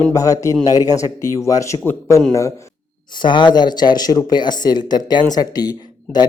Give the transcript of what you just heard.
भागातील नागरिकांसाठी वार्षिक उत्पन्न 6400 रुपये असेल तर त्यांसाठी.